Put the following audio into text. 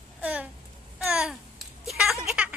क्या हो गया?